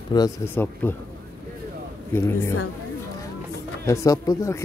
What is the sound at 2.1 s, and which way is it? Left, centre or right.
Speech, centre.